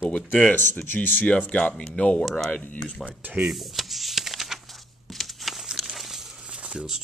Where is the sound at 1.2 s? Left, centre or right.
Left.